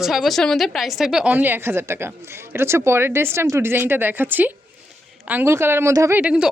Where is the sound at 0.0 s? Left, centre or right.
Centre.